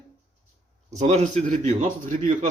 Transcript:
В залежності від грибів. У нас тут грибів якраз.